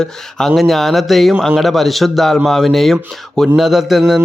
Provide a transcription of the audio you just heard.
അങ്ങ് ജ്ഞാനത്തെയും അങ്ങയുടെ പരിശുദ്ധാത്മാവിനെയും ഉന്നതത്തിൽ നിന്ന്.